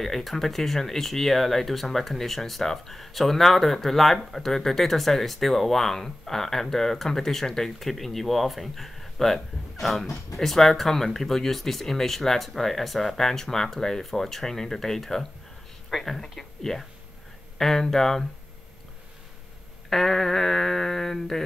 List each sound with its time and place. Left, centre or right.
0.0 s speech: centre
19.9 s speech: centre